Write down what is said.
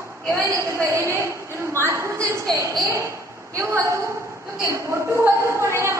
કહેવાય ને કે ભાઈ, એનું માથું જે છે એ કેવું હતું? તો કે મોટું હતું, પણ એના